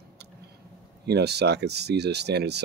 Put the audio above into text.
You know, sockets, these are standard